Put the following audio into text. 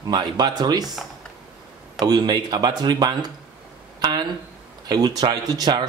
My batteries. I will make a battery bank and I will try to charge.